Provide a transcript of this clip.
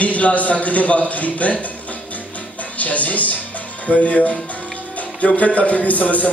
La asta câteva clipe și a zis: Păi, eu cred că ar trebui să lăsăm.